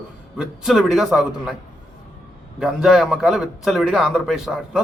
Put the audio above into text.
విచ్చలవిడిగా సాగుతున్నాయి. గంజాయి అమ్మకాలు విచ్చలవిడిగా ఆంధ్రప్రదేశ్ రాష్ట్రంలో.